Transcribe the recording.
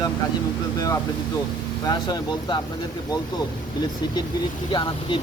কাজী মুখলেস ভাইও আপনি দিত, প্রায় সময় বলতো, আপনাদেরকে বলতো বলে সিগারেট বিড়ির থেকে আনা থেকে।